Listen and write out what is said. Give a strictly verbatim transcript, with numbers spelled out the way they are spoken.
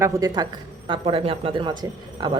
হতে থাক, তারপর আমি আপনাদের মাঝে আবার।